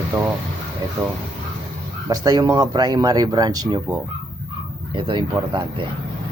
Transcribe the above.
Ito, ito. Basta yung mga primary branch nyo po, ito importante.